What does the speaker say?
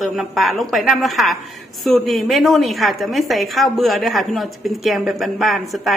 ติมน้ำปลาลงไปนำนะคะ สูตรนี้เมนูนี้ค่ะ จะไม่ใส่ข้าวเบื่อด้วยค่ะ พี่น้องจะเป็นแกงแบบบ้านๆสไตล์